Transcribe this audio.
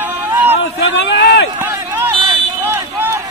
Save হবে।